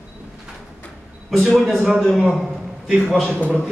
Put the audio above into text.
Ми сьогодні згадуємо тих ваших побратимів.